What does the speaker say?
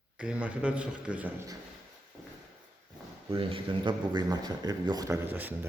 Qiyməti də çox gözəldir. Bugünkü gündə bu qiymətə ev yox dərəcəsində.